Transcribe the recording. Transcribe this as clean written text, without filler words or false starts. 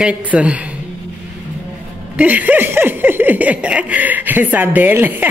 Sa belle.